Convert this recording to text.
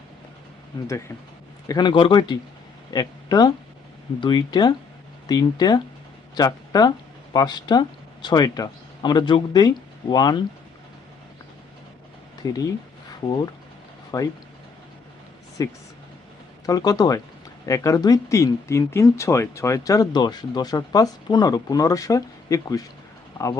দেখেন এখানে ঘর কয়টি? একটা, দুইটা, তিনটা, চারটা, পাঁচটা, ছয়টা। আমরা যোগ দেই 1 3 4 5 6, তাহলে কত হয়? 1 আর 2 3, 3 3 6, 6 4 10, 10 আর 5 15, 15 6 21। আবার।